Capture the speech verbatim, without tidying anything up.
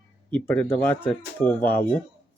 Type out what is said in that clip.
І передавати по валу.